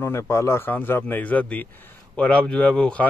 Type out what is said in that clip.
उन्होंने पाला, खान साहब ने इज़्ज़त दी और अब जो है वो खान।